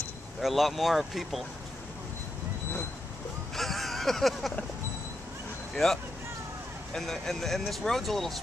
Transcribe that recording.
There are a lot more people. Yep. And this road's a little.